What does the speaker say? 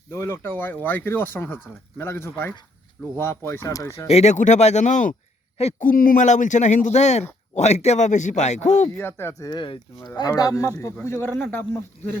ওই লোকটা ওয়াই করে ওর সংসার চালায়, মেলা কিছু পায়, লোহা পয়সা টয়সা। এইটা কুঠে পায় জানো? এই কুম্ভ মেলা বলছে না হিন্দুদের, ওইতে বা বেশি পায় খুব। ইয়াতে আছে এই তোমার হাওড়া ডাব মাপ পুজো করে না, ডাব মাপ ধরে।